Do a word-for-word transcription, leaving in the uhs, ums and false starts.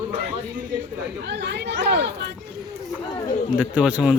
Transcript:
দেখতে পাচ্ছ।